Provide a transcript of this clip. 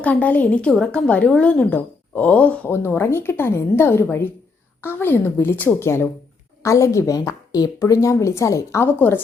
കണ്ടാലേ എനിക്ക് ഉറക്കം വരുള്ളൂന്നുണ്ടോ? ഓ, ഒന്ന് ഉറങ്ങിക്കിട്ടാൻ എന്താ ഒരു വഴി? അവളെ ഒന്ന് വിളിച്ചു നോക്കിയാലോ? അല്ലെങ്കിൽ വേണ്ട, എപ്പോഴും ഞാൻ വിളിച്ചാലേ അവ കുറച്ച്.